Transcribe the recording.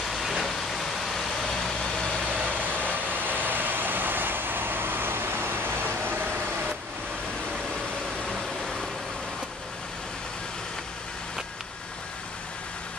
(no speech)